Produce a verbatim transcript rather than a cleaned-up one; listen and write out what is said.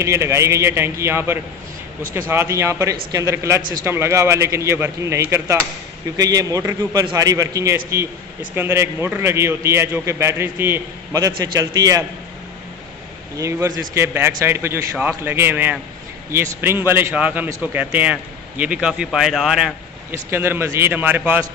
लिए लगाई गई है टैंकी यहाँ पर। उसके साथ ही यहाँ पर इसके अंदर क्लच सिस्टम लगा हुआ है, लेकिन ये वर्किंग नहीं करता क्योंकि ये मोटर के ऊपर सारी वर्किंग है इसकी। इसके अंदर एक मोटर लगी होती है जो कि बैटरी की मदद से चलती है। ये व्यूअर्स इसके बैक साइड पे जो शाक लगे हुए हैं, ये स्प्रिंग वाले शाक हम इसको कहते हैं, ये भी काफ़ी पायदार हैं। इसके अंदर मज़ीद हमारे पास।